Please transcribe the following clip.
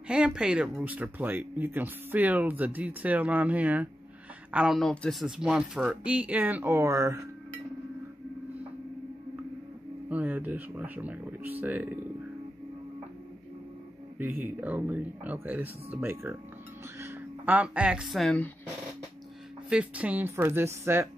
Hand-painted rooster plate. You can feel the detail on here. I don't know if this is one for eating or... Oh yeah, dishwasher, microwave, save. Reheat only. Okay, this is the maker. I'm asking 15 for this set.